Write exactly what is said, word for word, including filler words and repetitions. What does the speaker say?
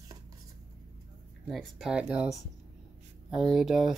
Next pack, guys. Ariados.